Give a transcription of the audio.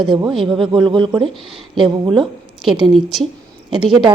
দেবো। এইভাবে গোল গোল করে লেবুগুলো কেটে নিচ্ছি। এদিকে।